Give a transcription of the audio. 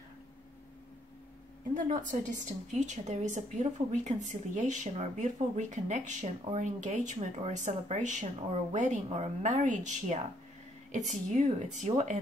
In the not so distant future, there is a beautiful reconciliation or a beautiful reconnection or an engagement or a celebration or a wedding or a marriage here. It's you, it's your